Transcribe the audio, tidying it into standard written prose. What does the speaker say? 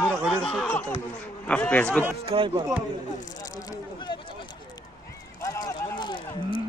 اخو فیسبوک.